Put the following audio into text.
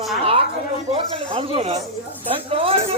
ఆకలు పోకలు సంతోషం.